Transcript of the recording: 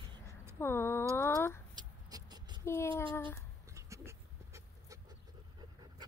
Aww. Yeah.